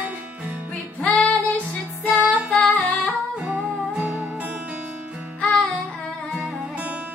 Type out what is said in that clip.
Replenish itself. I.